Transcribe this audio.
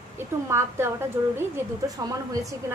একটু মাপ দেওয়াটা জরুরি যে দুটো সমান হয়েছে কিনা।